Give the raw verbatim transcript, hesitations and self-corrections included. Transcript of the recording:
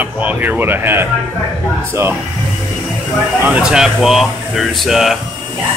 Wall here, what I had. So on the tap wall, there's uh,